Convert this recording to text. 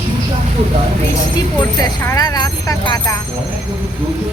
বৃষ্টি পড়ছে, সারা রাস্তা কাদা।